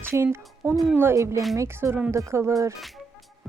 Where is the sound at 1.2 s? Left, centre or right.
Right.